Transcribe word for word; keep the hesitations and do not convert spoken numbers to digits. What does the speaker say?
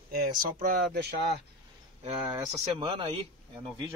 É só pra deixar é, essa semana aí, é, no vídeo.